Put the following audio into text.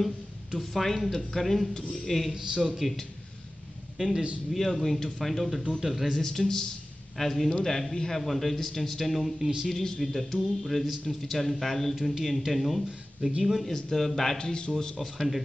To find the current to a circuit. In this we are going to find out the total resistance. As we know that we have one resistance 10 ohm in series with the two resistance which are in parallel 20 and 10 ohm. The given is the battery source of 100